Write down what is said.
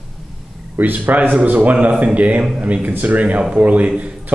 Were you surprised it was a 1-0 game? I mean, considering how poorly